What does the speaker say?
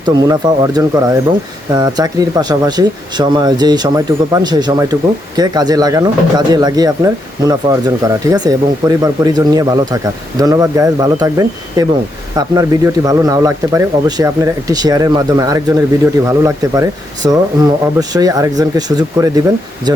মুনাফা অর্জন করা এবং চাকরির পাশাপাশি সময়, যেই সময়টুকু পান সেই সময়টুকুকে কাজে লাগানো, কাজে লাগিয়ে আপনার মুনাফা অর্জন করা, ঠিক আছে, এবং পরিবার পরিজন নিয়ে ভালো থাকা। ধন্যবাদ গাইজ, ভালো থাকবেন। এবং আপনার ভিডিওটি ভালো নাও লাগতে পারে, অবশ্যই আপনার একটি শেয়ারের মাধ্যমে আরেকজনের ভিডিওটি ভালো লাগতে পারে, সো অবশ্যই আরেকজনকে সুযোগ করে দিবেন যেন।